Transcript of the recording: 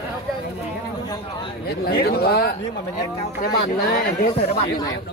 Dính lên quá. Nhưng mà mình nhét cao. Cái bàn này, em trước thời nó bàn này.